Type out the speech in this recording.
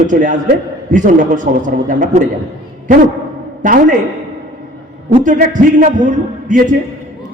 চলে আসবে, ভীষণ রকম সমস্যার মধ্যে আমরা পড়ে যাব। কেমন? তাহলে উত্তরটা ঠিক না ভুল দিয়েছে?